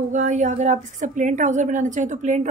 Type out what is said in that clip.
होगा, या अगर आप इसके साथ प्लेन ट्राउज़र बनाना चाहें तो प्लेन।